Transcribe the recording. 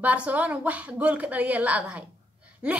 Barcelona wax gool ka dhaliyee la-dahay.